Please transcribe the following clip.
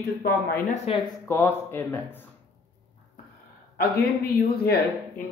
To the power minus x cos mx. Again we use here.